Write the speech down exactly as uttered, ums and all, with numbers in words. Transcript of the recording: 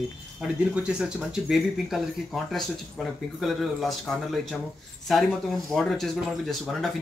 And దీనికి వచ్చేసి వచ్చి మంచి baby pink colour కి కాంట్రాస్ట్ వచ్చి మనకు pink colour last corner లో ఇచ్చాము. శారీ మొత్తం బార్డర్ వచ్చేసి కూడా మనకు just one and half.